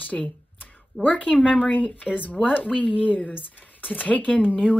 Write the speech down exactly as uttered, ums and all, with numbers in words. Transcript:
D. Working memory is what we use to take in new